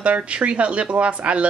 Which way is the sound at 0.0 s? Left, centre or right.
Right.